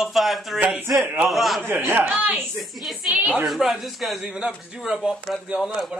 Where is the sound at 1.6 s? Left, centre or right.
Right.